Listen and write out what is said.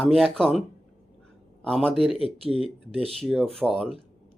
আমি এখন আমাদের একটি দেশীয় ফল।